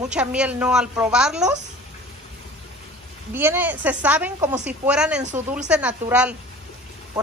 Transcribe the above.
Mucha miel no, al probarlos, se saben como si fueran en su dulce natural.